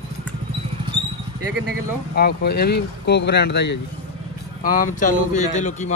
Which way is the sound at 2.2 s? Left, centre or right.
Left.